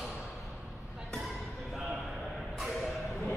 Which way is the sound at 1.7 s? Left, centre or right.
Centre.